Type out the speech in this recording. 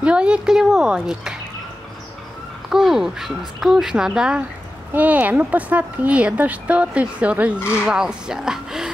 Левик, Львовик. Скучно, скучно, да? Ну посмотри, да что ты все раздевался?